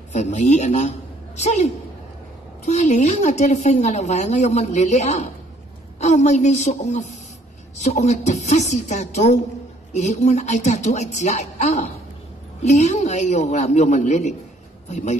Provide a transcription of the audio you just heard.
Fai mai i'a na, sole, tua leaga tele faiga lau vaega ia o manulele a. A omai nei so'oga tafasi tatou, e le uma ona ai tatou ae tiai a. Leaga ia o amio manulele. Fai mai.